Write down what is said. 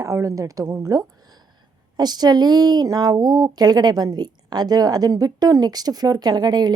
ಅವಳೊಂದೆರಡು ತೊಗೊಂಡ್ಳು. ಅಷ್ಟರಲ್ಲಿ ನಾವು ಕೆಳಗಡೆ ಬಂದ್ವಿ. ಅದನ್ನು ಬಿಟ್ಟು ನೆಕ್ಸ್ಟ್ ಫ್ಲೋರ್ ಕೆಳಗಡೆ.